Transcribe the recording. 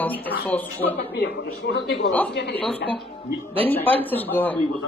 Соску. О, соску. Да не пальцы ж говорю.